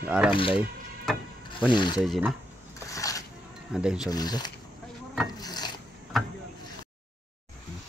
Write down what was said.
आरामदायी पनि हुन्छ यो जिना, देख्न सक्नुहुन्छ।